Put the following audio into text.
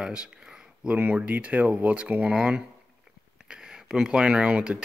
Guys, a little more detail of what's going on. Been playing around with the